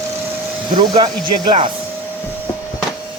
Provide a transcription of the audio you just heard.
Druga idzie glass.